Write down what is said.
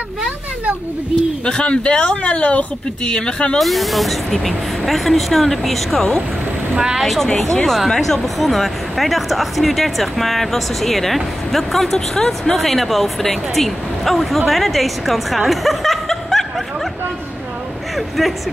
Wel naar logopedie. We gaan wel naar logopedie en we gaan wel naar de bovenste verdieping. Wij gaan nu snel naar de bioscoop. Maar hij is al begonnen. Maar hij is al begonnen. Wij dachten 18:30, maar het was dus eerder. Welke kant op, schat? Nog één naar boven, denk ik. 10. Oh, ik wil bijna deze kant gaan. Welke kant is het nou? Deze.